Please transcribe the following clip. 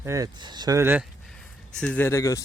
Evet, şöyle sizlere göstereyim.